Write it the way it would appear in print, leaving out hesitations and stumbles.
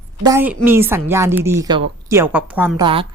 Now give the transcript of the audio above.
ได้มีสัญญาณดีๆเกี่ยวกับความรัก